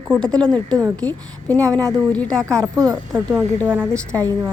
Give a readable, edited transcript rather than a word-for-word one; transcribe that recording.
കൂട്ടത്തിലൊന്ന് ഇട്ട് നോക്കി. പിന്നെ അവനത് ഊരിയിട്ട് ആ കറുപ്പ് തൊട്ട് നോക്കിയിട്ട് പറഞ്ഞു അത് ഇഷ്ടമായി എന്ന്.